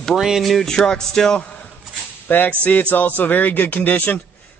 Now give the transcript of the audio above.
Brand new truck still. Back seats also very good condition.